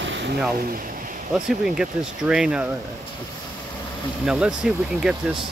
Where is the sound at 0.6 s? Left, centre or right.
Right.